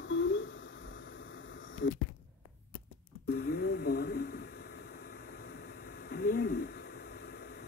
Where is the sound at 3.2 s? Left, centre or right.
Left.